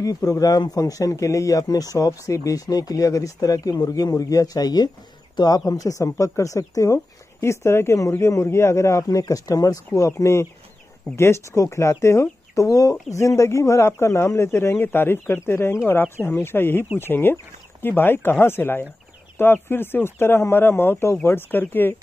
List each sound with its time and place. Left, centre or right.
0.0 s speech: left
5.7 s speech: left